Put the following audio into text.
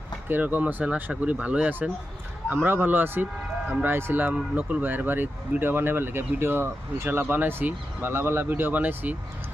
কিরকম আছেন? আশা করি ভালোই আছেন। আমরাও ভালো আছি। আমরা আইছিলাম নকুল ভাইয়ের বাড়িতে ভিডিও বানাইবার লাগে। ভিডিও ইনশাল্লাহ বানাইছি, ভালো ভালো ভিডিও বানাইছি।